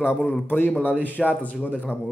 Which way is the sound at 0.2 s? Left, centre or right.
Left.